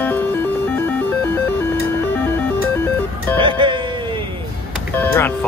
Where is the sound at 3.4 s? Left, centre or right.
Centre.